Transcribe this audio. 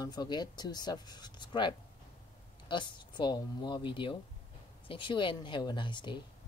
Don't forget to subscribe us for more video. Thank you and have a nice day.